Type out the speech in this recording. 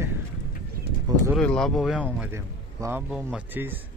Бозори Лабовиам омадем. Лабо, Матиз.